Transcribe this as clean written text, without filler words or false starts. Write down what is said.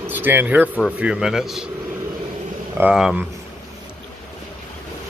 Stand here for a few minutes.